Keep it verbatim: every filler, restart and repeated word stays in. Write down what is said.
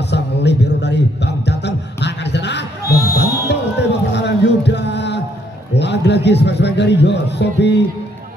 Sang libero dari Bank Jateng akan di sana membantu tembak pertahanan Yuda. Lagi-lagi smash dari Yosofi.